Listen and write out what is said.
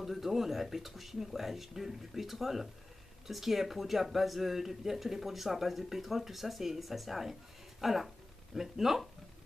Dedans, la pétrochimie, quoi, du pétrole. Tout ce qui est produit à base de, tous les produits sont à base de pétrole, tout ça, ça sert à rien. Voilà. Maintenant,